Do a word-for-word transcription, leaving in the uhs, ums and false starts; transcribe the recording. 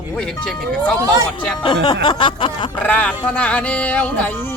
โอ้ยเห็นเชียงบินกับเศร้าเป่าหอดแช่น ปรารถนาแนวใด